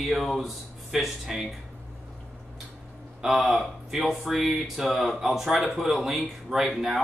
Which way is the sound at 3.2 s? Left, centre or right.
Centre.